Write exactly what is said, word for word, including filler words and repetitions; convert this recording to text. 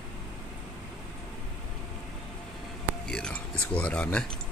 ये रहा, इसको हराना है।